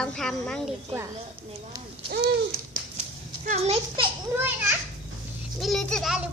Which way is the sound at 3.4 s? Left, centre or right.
Right.